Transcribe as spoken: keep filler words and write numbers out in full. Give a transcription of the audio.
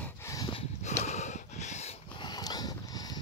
(no speech)